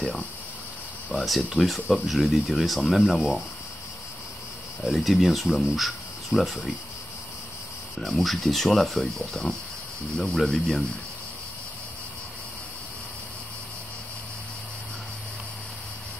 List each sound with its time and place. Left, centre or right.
1.1 s speech: left
1.6 s speech: centre
4.8 s speech: centre
8.0 s speech: centre